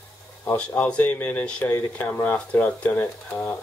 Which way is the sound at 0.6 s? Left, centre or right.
Centre.